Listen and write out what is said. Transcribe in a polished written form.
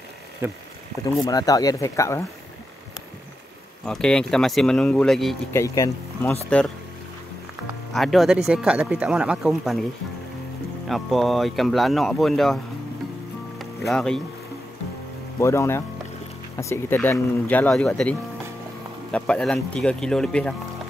Jom, kita tunggu mana tak ada sekap lah. Okey, kita masih menunggu lagi ikan-ikan monster. Ada tadi sekap tapi tak mau nak makan umpan lagi. Apa ikan belanak pun dah lari. Bodong dia. Nasib kita dan jala juga tadi. Dapat dalam 3 kilo lebih dah.